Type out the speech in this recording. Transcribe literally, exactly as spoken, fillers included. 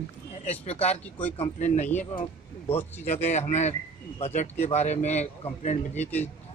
इस प्रकार की कोई कंप्लेंट नहीं है। बहुत सी जगह हमें बजट के बारे में कंप्लेंट मिली कि।